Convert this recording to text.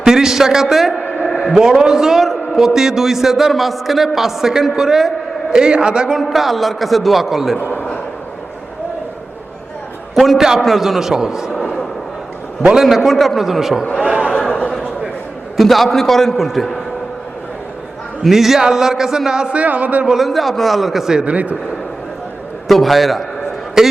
30 টাকাতে বড় জোর প্রতি দুই সেজদার মাঝখানে 5 সেকেন্ড করে এই আধা ঘন্টা আল্লাহর কাছে দোয়া করলেন। কোনটা আপনার জন্য সহজ বলেন না, কোনটা আপনার জন্য সহজ? কিন্তু আপনি করেন কোনটা? নিজে আল্লাহর কাছে না আছে আমাদের বলেন যে আপনার আল্লাহর কাছে এদেন। তো ভাইয়েরা, এই।